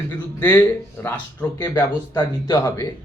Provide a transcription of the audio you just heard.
বিরুদ্ধে রাষ্ট্রকে ব্যবস্থা নিতে হবে।